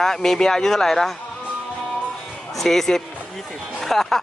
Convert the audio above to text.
มีเมียอายุเท่าไหร่นะ40 20